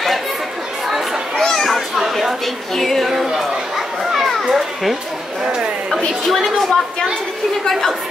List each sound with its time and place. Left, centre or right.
0.8 s chatter: centre
1.4 s children playing: centre
2.0 s a sound: centre
2.7 s speech: centre
3.3 s a sound: centre
4.5 s children playing: centre
5.4 s speech: right
6.2 s a woman's voice: centre